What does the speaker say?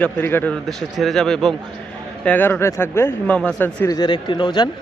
ফেরিঘাটের উদ্দেশ্যে ছেড়ে যাবে এবং 11টায় থাকবে ইমাম হাসান সিরিজের একটি নৌযান।